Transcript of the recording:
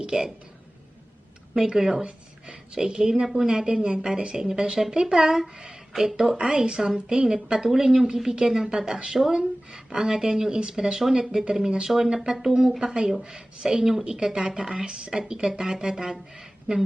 May growth. So, i-claim na po natin yan para sa inyo. Pero syempre pa, ito ay something na patuloy niyong bibigyan ng pag-aksyon, paangatin yung inspirasyon at determinasyon na patungo pa kayo sa inyong ikatataas at ikatatatag ng